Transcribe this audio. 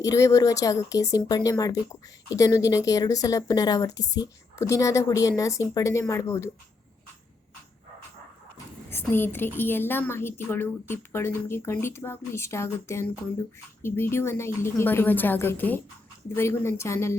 ಇರುವೆ ಬರುವ ಜಾಗಕ್ಕೆ ಸಿಂಪಡಣೆ ಮಾಡಬೇಕು. ಇದನ್ನು ದಿನಕ್ಕೆ 2 ಸಲ ಪುನರಾವರ್ತಿಸಿ ಪುದೀನಾದ ಹುಡಿಯನ್ನು ಸಿಂಪಡಣೆ ಮಾಡಬಹುದು. ಸ್ನೇಹಿತರೆ, ಈ ಎಲ್ಲ ಮಾಹಿತಿಗಳು, ಟಿಪ್ಗಳು ನಿಮಗೆ ಖಂಡಿತವಾಗ್ಲೂ ಇಷ್ಟ ಆಗುತ್ತೆ ಅಂದ್ಕೊಂಡು ಈ ವಿಡಿಯೋವನ್ನು ಇಲ್ಲಿಗೆ ಬರುವ ಜಾಗಕ್ಕೆ. ಇದುವರೆಗೂ ನನ್ನ ಚಾನಲ್.